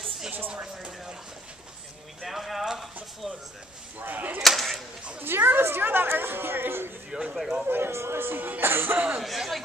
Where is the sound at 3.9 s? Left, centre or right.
Right.